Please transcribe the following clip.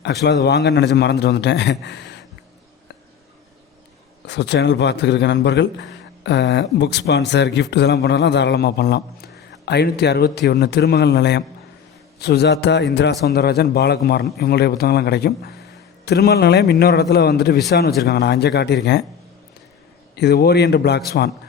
ஆக்சுவலாக அது வாங்கன்னு நினச்சி மறந்துட்டு வந்துட்டேன். ஸோ சேனல் பார்த்துக்கிருக்க நண்பர்கள் book sponsor, gift இதெல்லாம் பண்ணலாம், தாராளமாக பண்ணலாம். 561 திருமகள் நிலையம், சுஜாதா, இந்திரா சௌந்தரராஜன், பாலகுமாரன் இவங்களுடைய புத்தகங்கள்லாம் கிடைக்கும். திருமகள் நிலையம் இன்னொரு இடத்துல வந்துட்டு விசான்னு வச்சுருக்காங்க, நான் அங்கே காட்டியிருக்கேன். இது ஓரியண்ட் பிளாக் ஸ்வான்.